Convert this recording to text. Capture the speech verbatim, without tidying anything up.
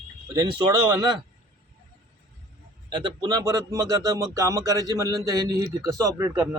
त्यांनी सोडावा ना, नाही तर पुन्हा परत मग आता मग कामं करायची म्हणल्यानंतर ह्यांनी हे कसं ऑपरेट करणार?